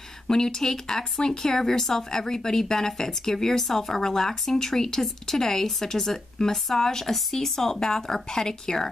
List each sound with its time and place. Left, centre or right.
0.3 s speech: centre